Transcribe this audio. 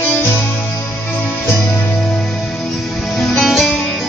(no speech)